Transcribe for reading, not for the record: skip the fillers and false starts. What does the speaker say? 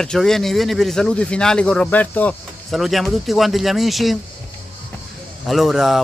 Sergio, vieni, vieni per i saluti finali con Roberto. Salutiamo tutti quanti gli amici. Allora,